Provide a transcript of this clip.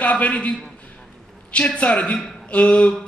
A venit din ce țară? Din